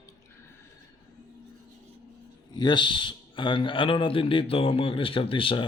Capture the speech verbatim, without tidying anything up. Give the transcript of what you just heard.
Yes, ang ano natin dito, mga kadiskarte, sa